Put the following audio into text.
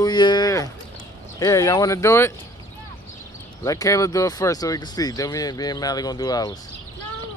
Yeah. Here, y'all want to do it? Let Kayla do it first so we can see. Then me and Mally gonna do ours. No.